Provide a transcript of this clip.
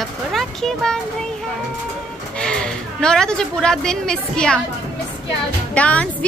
आपको राखी बांध रही है। नोरा तुझे पूरा दिन मिस किया, डांस भी।